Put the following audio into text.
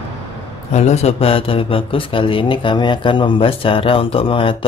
Halo Sobat HP Bagus, kali ini kami akan membahas cara untuk mengatur